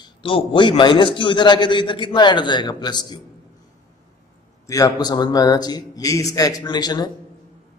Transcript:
तो वही minus Q इधर आ गया तो इधर कितना ऐड हो जाएगा, प्लस क्यू। तो ये आपको समझ में आना चाहिए, यही इसका एक्सप्लेनेशन है।